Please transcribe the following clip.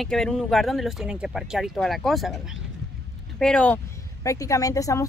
Que ver un lugar donde los tienen que parquear y toda la cosa, ¿verdad? Pero prácticamente estamos